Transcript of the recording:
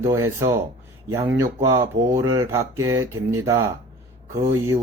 인도해서 양육과 보호를 받게 됩니다. 그 이후.